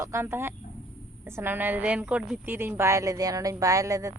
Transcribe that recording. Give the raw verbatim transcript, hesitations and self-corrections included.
ᱠᱟᱱ ᱛᱟᱦᱮᱸᱫ ᱥᱟᱱᱟᱢ ᱨᱮᱱᱠᱳᱴ ᱵᱷᱤᱛᱤᱨ ᱨᱤᱧ ᱵᱟᱭ ᱞᱮᱫᱮᱭᱟ, ᱱᱚᱰᱮᱧ ᱵᱟᱭ ᱞᱮᱫᱮ᱾